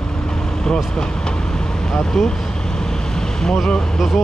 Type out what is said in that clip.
Просто. А тут можу дозволити.